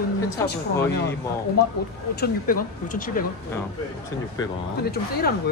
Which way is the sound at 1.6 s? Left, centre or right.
Left.